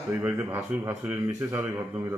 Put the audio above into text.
তো এই বাড়িতে ভাসুর, ভাসুরের মিসেস আর ওই ভদ্রমহিলা।